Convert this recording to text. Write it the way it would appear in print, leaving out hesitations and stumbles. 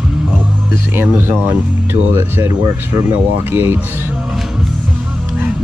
Well, this Amazon tool that said works for Milwaukee 8s.